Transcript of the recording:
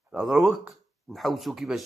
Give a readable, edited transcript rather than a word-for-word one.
دروك نحوسو كيفاش.